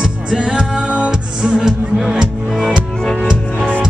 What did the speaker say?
Down.